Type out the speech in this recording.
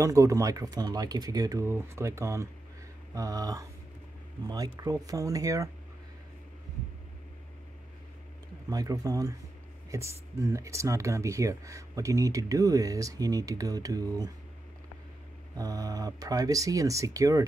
Don't go to microphone. Like if you go to click on microphone here, microphone, it's not gonna be here. What you need to do is you need to go to privacy and security.